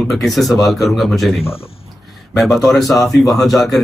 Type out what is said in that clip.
मैं किससे सवाल करूंगा मुझे नहीं मालूम। मैं बतौर सहाफ़ी वहां जाकर।